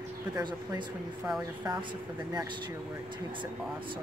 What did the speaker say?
But there's a place when you file your FAFSA for the next year where it takes it off. So